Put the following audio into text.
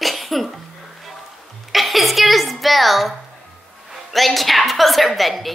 It's gonna spill. My cat paws are bending.